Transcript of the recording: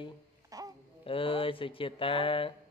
អើយសុជាតា។